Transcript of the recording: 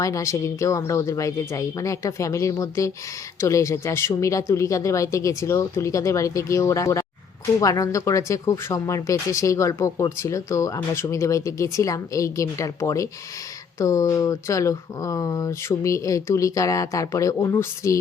না, সেদিনকেও আমরা ওদের বাড়িতে যাই, মানে একটা ফ্যামিলির মধ্যে চলে এসেছে। আর সুমিরা তুলিকাদের বাড়িতে গেছিলো, তুলিকাদের বাড়িতে গিয়ে ওরা খুব আনন্দ করেছে, খুব সম্মান পেয়েছে, সেই গল্প করছিল। তো আমরা সুমিদের বাড়িতে গেছিলাম এই গেমটার পরে। তো চলো, সুমি, তুলিকারা, তারপরে অনুশ্রী।